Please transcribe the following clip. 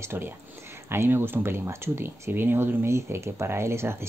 Historia. A mí me gusta un pelín más Ncuti. Si viene otro y me dice que para él es